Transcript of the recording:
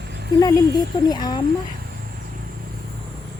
Tinanim dito ni Ama.